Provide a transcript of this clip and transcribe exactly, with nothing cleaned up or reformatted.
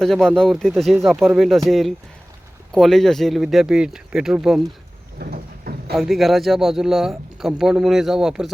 त्याच्या बांधावरती तसेच अपार्टमेंट असेल, कॉलेज असेल, विद्यापीठ, पेट्रोल पंप, अगदी घराच्या बाजूला कंपाऊंड म्हणून याचा वापर.